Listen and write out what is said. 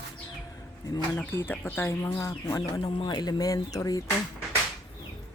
May mga nakita pa tayo mga kung ano-anong mga elemento rito.